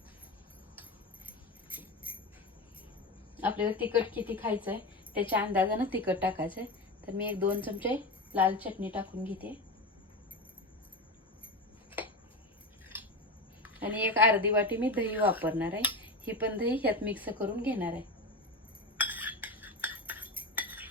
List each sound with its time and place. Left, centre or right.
3.3 s a woman's voice: centre
13.6 s a woman's voice: centre
18.9 s cutlery: centre
20.1 s cutlery: centre
20.6 s cutlery: centre